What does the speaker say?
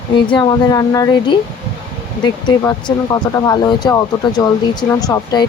এই যে আমাদের রান্না রেডি, দেখতেই পাচ্ছেন কতটা ভালো হয়েছে। অতটা জল দিয়েছিলাম সবটাই।